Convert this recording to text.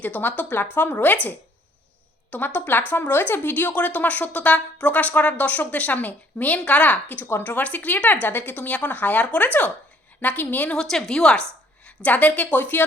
তোমার তো প্ল্যাটফর্ম রয়েছে, তোমার তো প্ল্যাটফর্ম রয়েছে ভিডিও করে তোমার সত্যতা প্রকাশ করার দর্শকদের সামনে। মেন কারা? কিছু কন্ট্রোভার্সি ক্রিয়েটার যাদেরকে তুমি এখন হায়ার করেছো, নাকি মেন হচ্ছে ভিউয়ার্স যাদেরকে কৈফিয়ত?